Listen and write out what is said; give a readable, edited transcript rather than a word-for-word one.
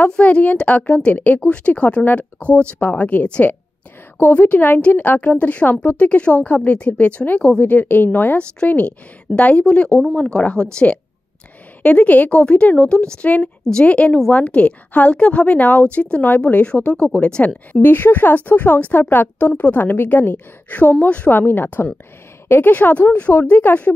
Variant আক্রান্তের 21টি ঘটনার খোঁজ পাওয়া গিয়েছে। কোভিড-19 আক্রান্তের সাম্প্রতিক সংখ্যা বৃদ্ধির পেছনে কোভিডের এই নয়া স্ট্রেনই দায়ী বলে অনুমান করা হচ্ছে। এদিকে কোভিডের নতুন স্ট্রেন JN.1কে হালকাভাবে নেওয়া উচিত নয় বলে সতর্ক করেছেন বিশ্ব স্বাস্থ্য সংস্থার প্রাক্তন প্রধান বিজ্ঞানী সৌম্য স্বামীনাথন। একে সাধারণ সর্দি কাশি।